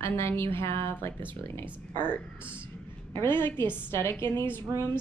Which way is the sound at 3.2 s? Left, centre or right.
Left.